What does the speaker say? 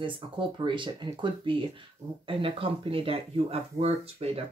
A corporation, and it could be in a company that you have worked with.